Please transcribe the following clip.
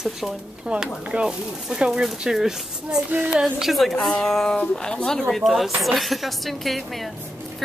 Switzerland. Come on, go. Look how weird the chair is. She's like, I don't know how to read this. Justin Caveman.